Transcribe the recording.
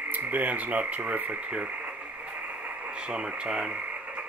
The band's not terrific here. Summertime.